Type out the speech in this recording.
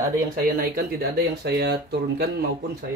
Ada yang saya naikkan, tidak ada yang saya turunkan maupun saya.